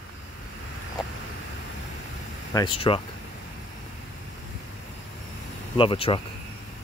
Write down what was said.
Nice truck. Love a truck.